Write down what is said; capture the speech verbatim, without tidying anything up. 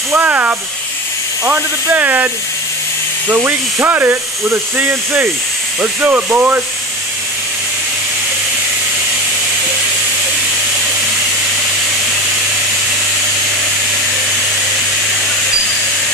Slab onto the bed so we can cut it with a C N C. Let's do it, boys.